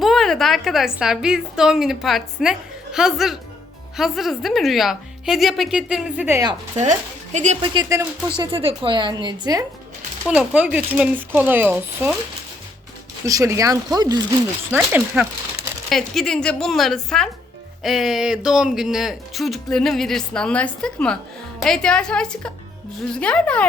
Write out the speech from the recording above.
Bu arada arkadaşlar biz doğum günü partisine hazırız değil mi Rüya? Hediye paketlerimizi de yaptık. Hediye paketlerini bu poşete de koy anneciğim. Buna koy, götürmemiz kolay olsun. Dur şöyle yan koy, düzgün dursun annem. Heh. Evet, gidince bunları sen doğum günü çocuklarına verirsin, anlaştık mı? Evet, yavaş yavaş çık. Rüzgar nerede?